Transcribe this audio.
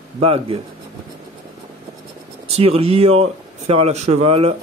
Bague, tirelire, fer à la cheval.